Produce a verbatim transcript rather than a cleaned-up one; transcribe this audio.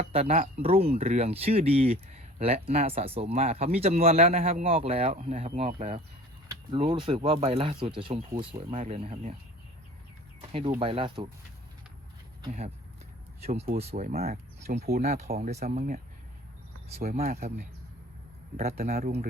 รัตนรุ่งเรืองชื่อดีและน่าสะสมมากครับ มีจำนวนแล้วนะครับ งอกแล้วนะครับ งอกแล้ว รู้สึกว่าใบล่าสุดจะชมพูสวยมากเลยนะครับ เนี่ย ให้ดูใบล่าสุด นี่ครับ ชมพูสวยมาก ชมพูหน้าทองด้วยซ้ำมั้งเนี่ย สวยมากครับเนี่ย รัตนรุ่งเรือง